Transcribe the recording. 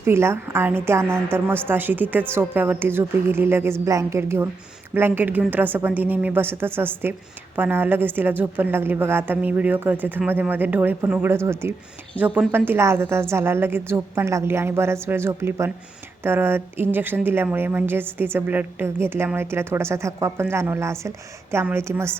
पिला आणि त्यानंतर मस्त अशी तिथेच सोफ्यावरती झोपी गेली लगेच ब्लँकेट घेऊन. ब्लँकेट घेऊन तर असं पण ती नेहमी बसतच असते, पण लगेच तिला झोप पण लागली. बघा, आता मी व्हिडिओ करते तर मध्ये मध्ये डोळे पण उघडत होती. झोपून पण तिला अर्धा तास झाला, लगेच झोप पण लागली आणि बराच वेळ झोपली पण. तर इंजेक्शन दिल्यामुळे म्हणजेच तिचं ब्लड घेतल्यामुळे तिला थोडासा थकवा पण जाणवला असेल, त्यामुळे ती मस्त.